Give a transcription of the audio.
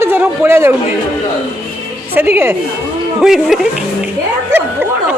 যেন পড়ে যাউতি সেদিকে। ওই দেখ। বড়।